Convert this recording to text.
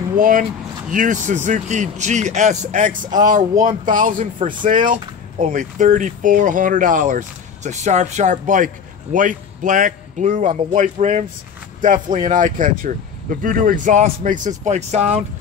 One used Suzuki GSXR 1000 for sale, only $3,400. It's a sharp, sharp bike. White, black, blue on the white rims. Definitely an eye catcher. The Voodoo exhaust makes this bike sound.